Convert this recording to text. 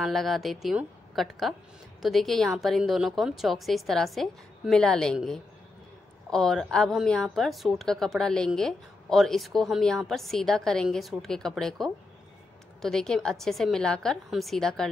लगा देती हूँ कट का। तो देखिए यहाँ पर इन दोनों को हम चौक से इस तरह से मिला लेंगे। और अब हम यहाँ पर सूट का कपड़ा लेंगे और इसको हम यहाँ पर सीधा करेंगे सूट के कपड़े को। तो देखिए अच्छे से मिलाकर हम सीधा कर।